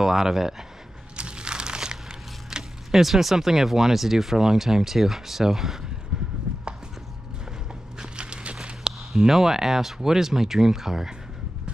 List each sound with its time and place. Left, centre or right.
0.0 s speech: centre
1.1 s crumpling: centre
2.5 s speech: centre
6.1 s a sound: centre
8.0 s a sound: centre
9.1 s speech: centre